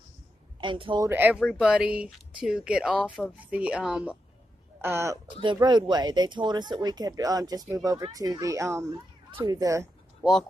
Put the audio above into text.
And told everybody to get off of the roadway. They told us that we could just move over to the walkway.